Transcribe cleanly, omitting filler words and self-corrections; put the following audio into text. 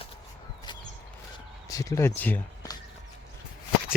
જેટલા જ્યાં.